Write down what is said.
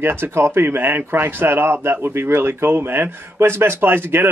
Gets a copy, man, cranks that up. That would be really cool, man. Where's the best place to get it?